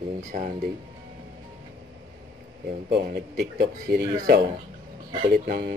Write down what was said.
Tuwing Sunday. Ayan po, nag-TikTok si Risa, oh. Ang kulit ng